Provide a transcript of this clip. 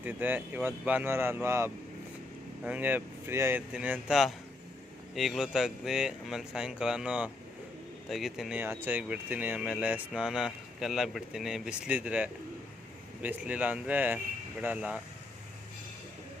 ಇದೆ. ಇವತ್ತು ಭಾನುವಾರ ಅಲ್ವಾ, ನನಗೆ ಫ್ರೀಯಾಗಿರ್ತೀನಿ ಅಂತ ಈಗಲೂ ತೆಗ್ದು ಆಮೇಲೆ ಸಾಯಂಕಾಲನೂ ತೆಗಿತೀನಿ, ಆಚೆಗೆ ಬಿಡ್ತೀನಿ. ಆಮೇಲೆ ಸ್ನಾನಕ್ಕೆಲ್ಲ ಬಿಡ್ತೀನಿ ಬಿಸಿಲಿದ್ರೆ, ಬಿಸಿಲಿಲ್ಲ ಅಂದರೆ ಬಿಡಲ್ಲ.